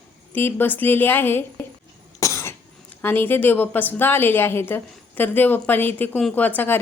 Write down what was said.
ती बसलेली आहे आणि इथे देवबाप्पासुद्धा आलेले आहेत. तर देवबाप्पाने इथे कुंकवाचा.